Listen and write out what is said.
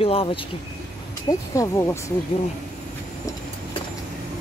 Лавочки. Дайте-ка я волосы уберу.